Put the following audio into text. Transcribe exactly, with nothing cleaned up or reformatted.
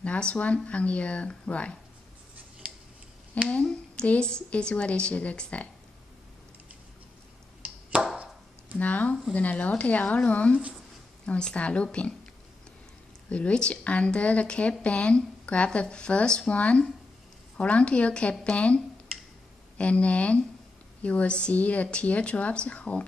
Last one on your right. And this is what it should look like. Now we're gonna rotate our loom and we start looping. We reach under the cap band, grab the first one, hold on to your cap band, and then you will see the teardrops.